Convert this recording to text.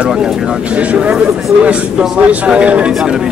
Just remember the police. He's gonna be.